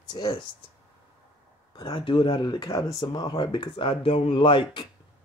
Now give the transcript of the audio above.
Test. But I do it out of the kindness of my heart because I don't like.